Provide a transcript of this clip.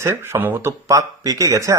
সম্ভবত পাক পেকে গেছে।